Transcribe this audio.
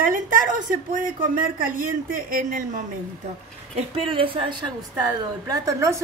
Calentar o se puede comer caliente en el momento. Espero les haya gustado el plato. No se